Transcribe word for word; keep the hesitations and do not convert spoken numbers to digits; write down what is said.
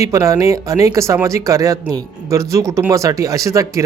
पणाने अनेक सामाजिक कार्यातनी गरजू कुटुंबासाठी आशेचा किरण.